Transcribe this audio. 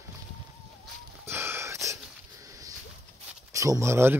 Evet. Sonbahar hali.